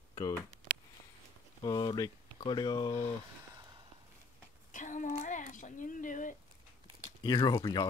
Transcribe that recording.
Go. Come on, Ashlyn, you can do it. You're open, y'all.